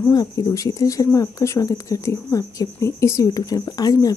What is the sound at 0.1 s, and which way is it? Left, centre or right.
Speech, left.